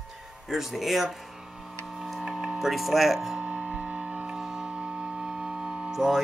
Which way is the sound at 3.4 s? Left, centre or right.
Right.